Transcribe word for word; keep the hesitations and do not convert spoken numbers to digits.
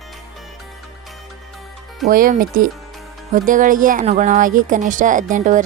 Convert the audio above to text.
ವಯೋಮಿತಿ: ಹುದ್ದೆಗಳಿಗೆ ಅನುಗುಣವಾಗಿ ಕನಿಷ್ಠ ಹದಿನೆಂಟು ವರ್ಷ.